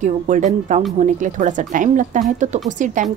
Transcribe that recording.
कि वो golden brown होने के लिए थोड़ा सा टाइम लगता है, तो उसी टाइम।